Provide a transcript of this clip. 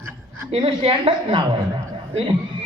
એનું સ્ટેન્ડ જ ના હોય.